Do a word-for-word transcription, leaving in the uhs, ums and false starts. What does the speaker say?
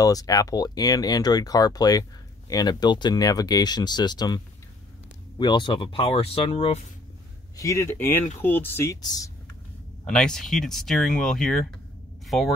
As Apple and Android CarPlay and a built-in navigation system. We also have a power sunroof, heated and cooled seats, a nice heated steering wheel here, forward.